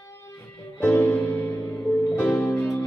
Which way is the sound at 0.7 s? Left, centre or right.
Left.